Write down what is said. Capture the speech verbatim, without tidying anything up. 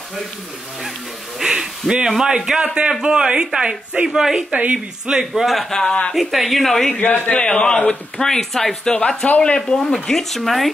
Me and Mike got that boy. He think, see, bro, he think he be slick, bro. He think, you know, he can just play along with the pranks type stuff. I told that boy, I'ma get you, man.